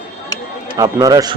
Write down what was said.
আপনারা।